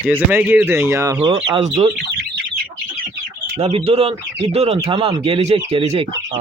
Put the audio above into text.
Gözüme girdin yahu. Az dur. La bir durun. Bir durun, tamam, gelecek gelecek.